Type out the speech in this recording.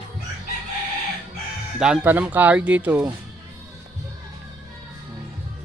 Dami pa naman kahoy dito.